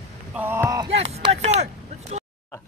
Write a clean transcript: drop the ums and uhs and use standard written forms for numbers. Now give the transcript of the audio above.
Oh. Yes, Spencer! Let's go!